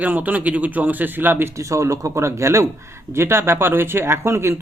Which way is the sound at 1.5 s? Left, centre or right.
Right.